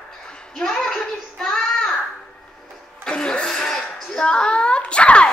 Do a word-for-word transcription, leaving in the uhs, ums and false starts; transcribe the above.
Yo, can you stop? Can you stop? Shut up!